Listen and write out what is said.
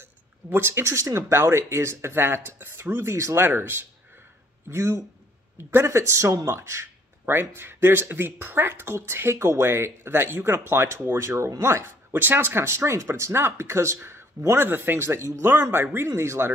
What's interesting about it is that through these letters, you benefit so much, right? There's the practical takeaway that you can apply towards your own life, which sounds kind of strange, but it's not, because one of the things that you learn by reading these letters